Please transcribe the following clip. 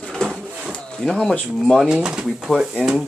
You know how much money we put in?